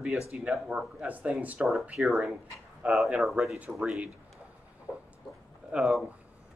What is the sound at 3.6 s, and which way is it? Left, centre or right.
Speech, right.